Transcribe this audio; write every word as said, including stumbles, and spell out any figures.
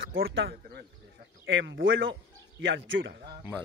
Corta en vuelo y anchura. Vale.